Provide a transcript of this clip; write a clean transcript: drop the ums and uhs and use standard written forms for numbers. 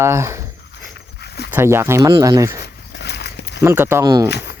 ถ้าอยากให้มันอันนี้ มันก็ต้อง